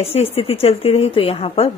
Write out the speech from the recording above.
ऐसी स्थिति चलती रही तो यहाँ पर।